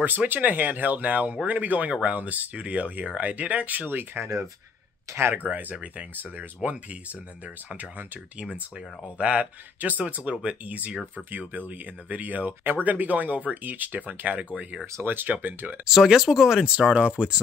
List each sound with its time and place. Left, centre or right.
0.0 s speech: right
5.5 s speech: right
15.0 s speech: right
15.8 s speech: centre